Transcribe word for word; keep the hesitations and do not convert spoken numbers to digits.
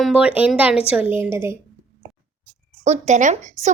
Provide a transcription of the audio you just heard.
എന്താണ് ചൊല്ലേണ്ടത്? ഉത്തരം.